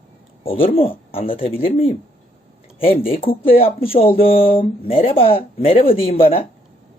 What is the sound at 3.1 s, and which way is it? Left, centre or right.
Speech, left.